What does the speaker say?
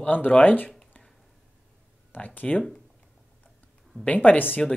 Android. Tá aqui. Bem parecido.